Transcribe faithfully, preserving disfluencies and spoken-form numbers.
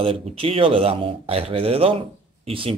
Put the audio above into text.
Del cuchillo le damos alrededor y